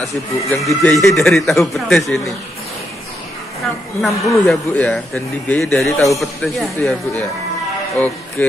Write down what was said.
Sih Bu yang dibiayai dari tahu petis ini? 60 ya Bu ya, dan dibiayai dari tahu petis itu ya Bu ya. Oke.